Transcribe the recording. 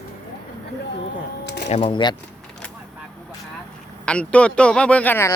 ไอ้มองแวด อันโตโตมาเบิ่งกันน่ะ